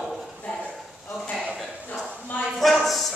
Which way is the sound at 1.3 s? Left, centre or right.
Centre.